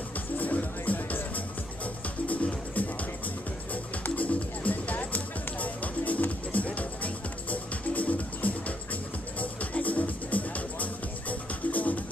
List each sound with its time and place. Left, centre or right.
0.4 s music: left